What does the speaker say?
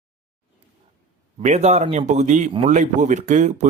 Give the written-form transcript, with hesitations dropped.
வேதாரண்யம் பகுதி முல்லைப்பூவிற்கு.